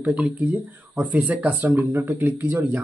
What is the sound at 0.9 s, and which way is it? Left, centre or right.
Speech, centre.